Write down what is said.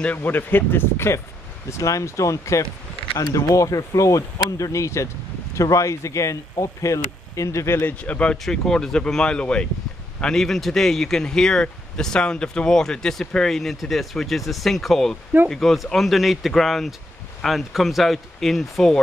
It would have hit this cliff, this limestone cliff, and the water flowed underneath it to rise again uphill in the village about 3/4 of a mile away. And even today you can hear the sound of the water disappearing into this, which is a sinkhole. No. It goes underneath the ground and comes out in four.